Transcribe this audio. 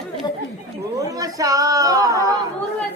Urvasi. Urvashi.